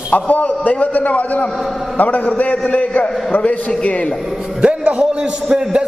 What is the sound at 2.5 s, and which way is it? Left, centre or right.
A man's voice, left.